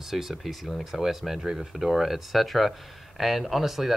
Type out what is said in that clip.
SUSE, PCLinuxOS, Mandriva, Fedora, etc. And honestly,